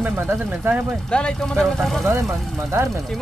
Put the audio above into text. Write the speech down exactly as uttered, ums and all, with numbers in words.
Me mandaste el mensaje, pues. Dale, ahí te voy a mandar. Pero te acordás de man- mandármelo.